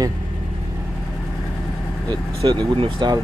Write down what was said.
It certainly wouldn't have started.